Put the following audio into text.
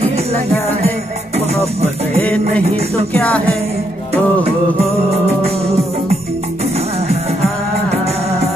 लगा है, मोहब्बत है नहीं तो क्या है। ओ हो।